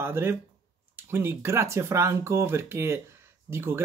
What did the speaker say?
Quindi grazie Franco, perché dico.